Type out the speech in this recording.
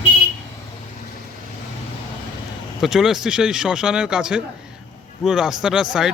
তো চলে এসেছি সেই শ্মশানের কাছে। পুরো রাস্তাটার সাইড।